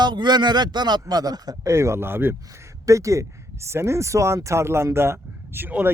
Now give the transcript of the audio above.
Güvenerekten atmadık. Eyvallah abim. Peki senin soğan tarlanda, şimdi ona